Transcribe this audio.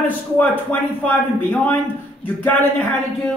To score 25 and beyond, you got to know how to do.